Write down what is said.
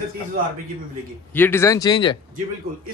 30,000 रुपए की भी मिलेगी। ये डिजाइन चेंज है? जी बिल्कुल।